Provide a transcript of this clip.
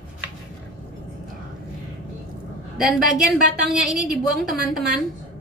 Dan bagian batangnya ini dibuang teman-teman.